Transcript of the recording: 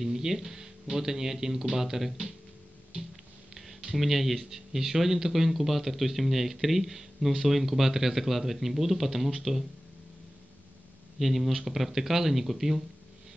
Е. Вот они, эти инкубаторы. У меня есть еще один такой инкубатор, то есть у меня их три, но в свой инкубатор я закладывать не буду, потому что я немножко провтыкал и не купил.